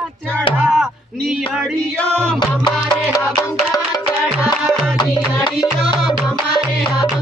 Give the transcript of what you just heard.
चढ़ा नी अड़ियो, मामा रे बंगा चढ़ा नी अड़ियो, मामा रे।